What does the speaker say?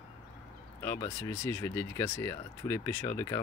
Ah bah celui-ci, je vais le dédicacer à tous les pêcheurs de carnage.